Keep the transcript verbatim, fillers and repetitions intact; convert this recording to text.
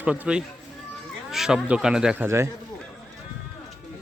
পত্রই সব দোকানে দেখা যায়।